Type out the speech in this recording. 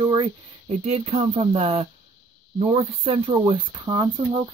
Jewelry. It did come from the North Central Wisconsin location.